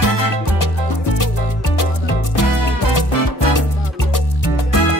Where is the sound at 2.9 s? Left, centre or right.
Left.